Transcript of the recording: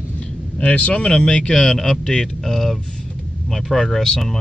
Hey, so I'm going to make an update of my progress on my